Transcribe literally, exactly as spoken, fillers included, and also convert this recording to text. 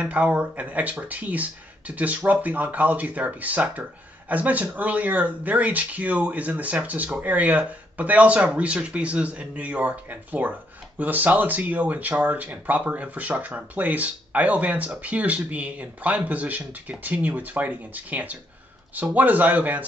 Manpower and the expertise to disrupt the oncology therapy sector. As mentioned earlier, their H Q is in the San Francisco area, but they also have research bases in New York and Florida. With a solid C E O in charge and proper infrastructure in place, Iovance appears to be in prime position to continue its fight against cancer. So what is Iovance?